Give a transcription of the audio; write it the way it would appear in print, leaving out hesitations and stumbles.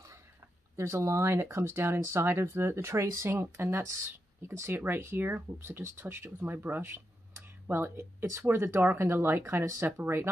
There's a line that comes down inside of the tracing, and that's, you can see it right here. Oops, I just touched it with my brush. Well, it's where the dark and the light kind of separate.